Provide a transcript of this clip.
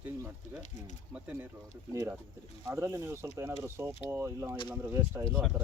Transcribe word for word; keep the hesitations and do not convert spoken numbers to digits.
Change ಮಾಡ್ತೀವಿ, ಮತ್ತೆ ನೀರು. ನೀರು ಹಾಕ್ತೀರಿ. ಅದರಲ್ಲಿ ನೀವು ಸ್ವಲ್ಪ ಏನಾದರೂ ಸೋಪು ಇಲ್ಲ ಇಲ್ಲಾಂದ್ರೆ ವೇಸ್ಟ್ ಆಯಿಲು ಆ ಥರ.